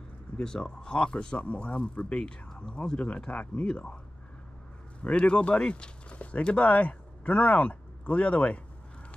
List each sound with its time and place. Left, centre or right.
0.4 s speech: centre
5.0 s speech: left